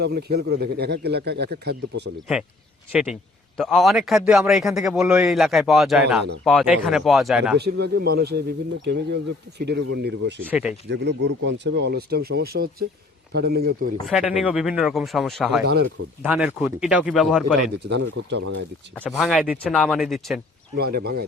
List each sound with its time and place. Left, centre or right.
0.0 s speech: right
3.6 s a man's voice: centre
7.6 s speech: right
10.5 s speech: centre
10.8 s a man's voice: right
14.0 s a man's voice: centre
15.6 s speech: right
16.2 s a man's voice: centre
17.9 s speech: right
18.9 s a man's voice: centre
20.7 s speech: right